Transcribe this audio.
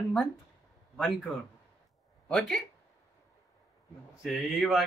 Month 1 crore. Okay, Jai.